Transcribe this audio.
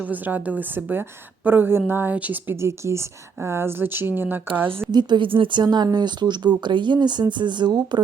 Ви зрадили себе, прогинаючись під якісь злочинні накази. Відповідь з Національної служби України з НСЗУ про